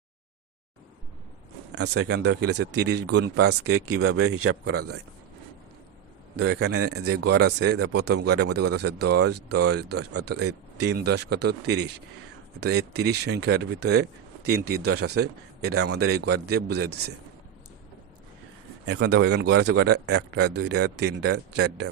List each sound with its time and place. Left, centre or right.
1.8 s speech: right
2.4 s speech: right
3.8 s speech: right
4.3 s speech: right
6.5 s speech: right
18.9 s speech: right